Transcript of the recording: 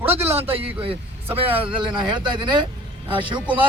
ಕೊಡೋದಿಲ್ಲ ಅಂತ ಈ ಸಮಯದಲ್ಲಿ ನಾನು ಹೇಳ್ತಾ ಇದ್ದೀನಿ. ಶಿವಕುಮಾರ್.